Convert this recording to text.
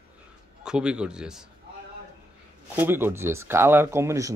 খুবই গর্জিয়াস, খুবই gorgeous colour combination.